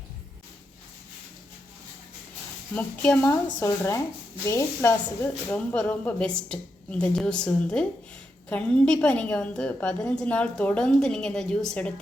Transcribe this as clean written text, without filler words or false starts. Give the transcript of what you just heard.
முக்கியமாக சொல்கிறேன், வெயிட் லாஸுக்கு ரொம்ப ரொம்ப பெஸ்ட்டு இந்த ஜூஸ் வந்து. கண்டிப்பாக நீங்கள் வந்து 15 நாள் தொடர்ந்து நீங்கள் இந்த ஜூஸ் எடுத்து.